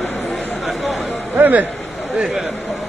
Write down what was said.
Mayemmi?